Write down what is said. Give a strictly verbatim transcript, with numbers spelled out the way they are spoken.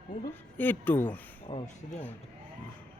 এইটো। অঁ, ষ্টেডিয়ামত।